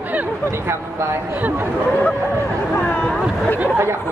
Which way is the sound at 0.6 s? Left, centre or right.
Right.